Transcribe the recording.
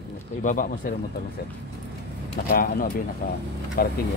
Ibaba mo, sir, ang motor mo, sir. Naka, ano abi, naka-parking.